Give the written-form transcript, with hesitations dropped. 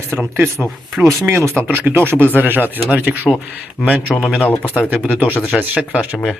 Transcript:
Тиснув, плюс-мінус, там трошки довше буде заряджатися. Навіть якщо меншого номіналу поставити, буде довше заряджатися, ще краще. Ми